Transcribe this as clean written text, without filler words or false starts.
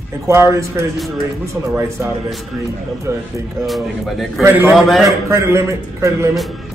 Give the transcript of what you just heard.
Inquiries, credit history. What's on the right side of that screen? I'm trying to think. Thinking about that credit limit. Credit limit. Credit limit.